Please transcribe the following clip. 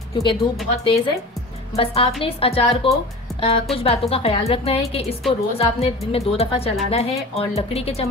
क्योंकि धूप बहुत तेज़ है। बस आपने इस अचार को कुछ बातों का ख्याल रखना है कि इसको रोज़ आपने दिन में 2 दफ़ा चलाना है और लकड़ी के चम्मच।